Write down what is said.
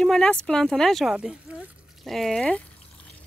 De molhar as plantas, né, Job? Uhum. É.